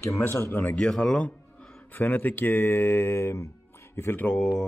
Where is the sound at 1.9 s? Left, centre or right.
Left.